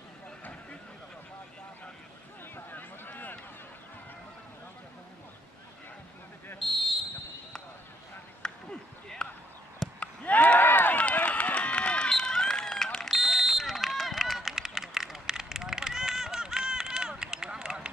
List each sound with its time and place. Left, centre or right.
0.4 s vehicle: left
2.5 s a sound: left
6.6 s basketball bounce: centre
8.4 s a sound: centre
9.2 s basketball bounce: centre
9.9 s run: left; by 17.9 s centre